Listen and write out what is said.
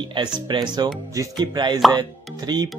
Espresso, जिसकी price है 3.